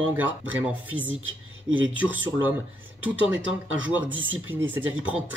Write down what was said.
Bouanga, vraiment physique, il est dur sur l'homme, tout en étant un joueur discipliné, c'est-à-dire qu'il prend